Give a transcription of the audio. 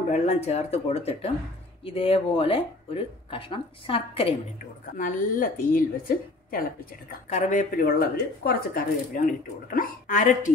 വെള്ളം ചേർത്ത് കൊടുത്തിട്ട് ഇതേപോലെ ഒരു കഷ്ണം ശർക്കരയും കൂടി ഇട്ട് കൊടുക്കാം. നല്ല തീയിൽ വെച്ച് തിളപ്പിച്ചെടുക്കാം. കറിവേപ്പില ഉള്ളവർ കുറച്ച് കറിവേപ്പില കൂടി ഇട്ട് കൊടുക്കണേ. അര.